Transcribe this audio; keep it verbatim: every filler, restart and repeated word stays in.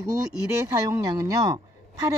그리고 일 회 사용량은요, 팔.